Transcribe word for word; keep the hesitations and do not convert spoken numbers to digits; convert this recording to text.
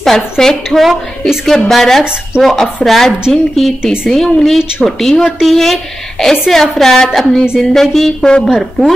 Perfect हो। इसके बरक्स वो अफराद जिनकी तीसरी उंगली छोटी होती है, ऐसे अफराद अपनी ज़िंदगी को भरपूर।